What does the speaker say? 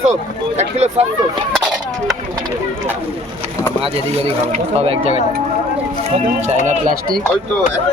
1 kilo 700। মাছ এদিক ওদিক হবে না, সব এক জায়গায় যাবে। চাইনা প্লাস্টিক। ওই তো।